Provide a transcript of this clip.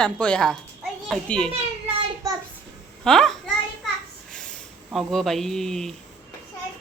Shampoo आहे हा, माहिती आहे. हा, अगो बाई.